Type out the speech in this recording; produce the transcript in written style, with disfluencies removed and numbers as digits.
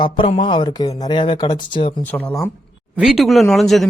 அப்புறமா அவருக்கு நிறையாவே கிடச்சிச்சு அப்படின்னு சொல்லலாம். வீட்டுக்குள்ளே நுழைஞ்சது.